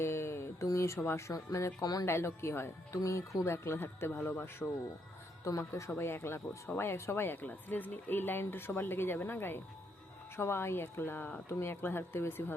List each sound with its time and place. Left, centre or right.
0.0 s mantra: left
1.0 s speech: left
1.8 s speech: left
2.0 s speech: left
5.5 s speech: left
6.0 s speech: left
11.4 s speech: left